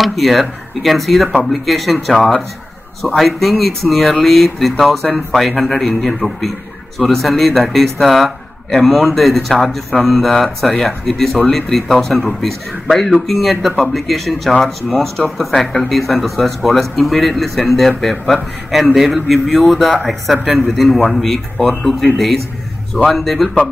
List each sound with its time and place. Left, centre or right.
0.0 s speech: centre